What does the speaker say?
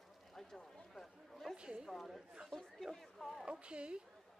I don't, but Liz has got it. So just give me a call. Okay.